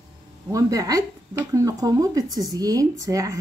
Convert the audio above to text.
ومن بعد دوك نقوموا بالتزيين تاع.